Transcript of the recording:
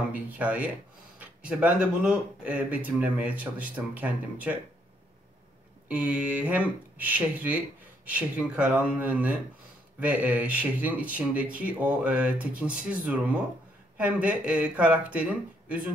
Bir hikaye. İşte ben de bunu betimlemeye çalıştım kendimce. Hem şehri, şehrin karanlığını ve şehrin içindeki o tekinsiz durumu hem de karakterin üzüntü.